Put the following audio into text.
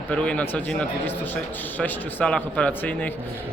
Operuję na co dzień na 26 salach operacyjnych.